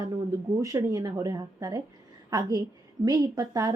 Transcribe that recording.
ಅನ್ನೋ ಒಂದು ಘೋಷಣೆಯನ್ನು ಹೊರ ಹಾಕ್ತಾರೆ. ಹಾಗೆ ಮೇ 26.